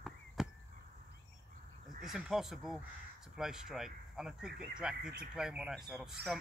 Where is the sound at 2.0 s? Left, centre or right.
Centre.